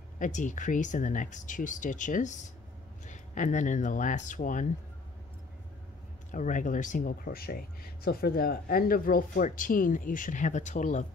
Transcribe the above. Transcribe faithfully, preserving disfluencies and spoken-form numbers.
A decrease in the next two stitches, and then in the last one, a regular single crochet. So for the end of row fourteen, you should have a total of